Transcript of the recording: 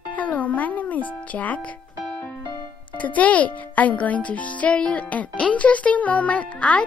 Hello, my name is Jack. Today, I'm going to share you an interesting moment I